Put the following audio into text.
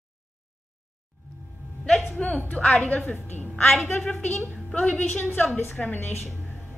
Let's move to Article 15. Article 15, Prohibitions of Discrimination.